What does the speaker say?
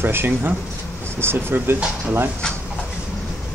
Refreshing, huh? Just sit for a bit, relax.